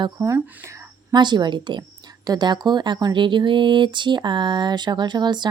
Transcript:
এখন মাসি বাড়িতে। তো দেখো এখন রেডি হয়ে গেছি আর সকাল সকাল।